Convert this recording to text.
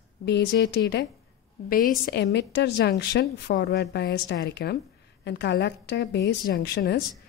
BJTയുടെ base emitter junction forward biased ആയിരിക്കണം and collector base junction is